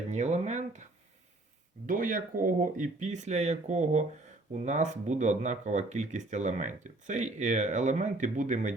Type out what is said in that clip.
Елемент, до якого і після якого у нас буде однакова кількість елементів. Цей елемент і буде ми.